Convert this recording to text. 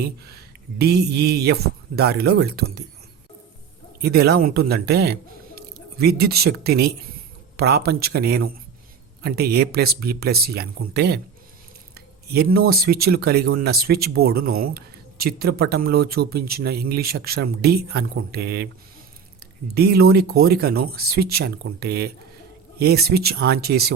DEF దారిలో వెళ్తుంది. ఇది ఎలా ఉంటుందంటే, విద్యుత్ శక్తిని ప్రాపంచిక నేను అంటే A plus B plus C అనుకుంటే, ఎన్నో స్విచ్లు కలిగి ఉన్న స్విచ్ బోర్డును చిత్రపటంలో చూపించిన ఇంగ్లీష్ అక్షరం డి అనుకుంటే, డిలోని కోరికను స్విచ్ అనుకుంటే, ఏ స్విచ్ ఆన్ చేసి.